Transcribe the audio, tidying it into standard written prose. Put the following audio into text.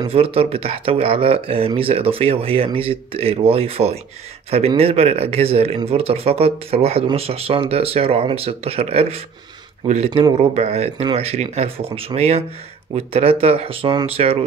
انفرتر بتحتوي على ميزة إضافية وهي ميزة الواي فاي. فبالنسبة للأجهزة الانفرتر فقط، فالواحد ونص حصان ده سعره عامل 16,000، والاتنين وربع 22,500، والتلاتة حصان سعره.